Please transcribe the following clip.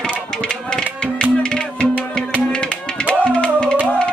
(no speech)